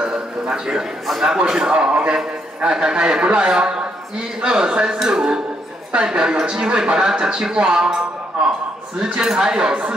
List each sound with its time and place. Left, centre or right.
0.1 s a sound: centre
1.0 s a man's voice: centre
1.3 s a man's voice: right
4.8 s a man's voice: centre
9.0 s speech: centre
9.6 s a man's voice: right